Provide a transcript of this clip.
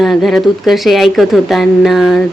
घरात उत्कर्ष ऐकत होता आणि.